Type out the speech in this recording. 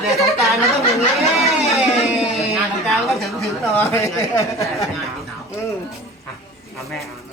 สงกรานต์มันต้องอย่างนี้ สงกรานต์ต้องถึงหน่อย เอาแม่เอา